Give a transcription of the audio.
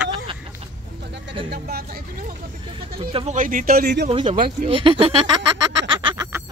Paganda-gandang bata. Ito na, magpapicture ka dali. Punta po kayo dito, dito kami sa Baguio.